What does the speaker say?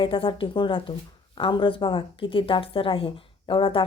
तसा टिकून राहतो. आमरस बघा किती दाटसर आहे. एवढा दाट.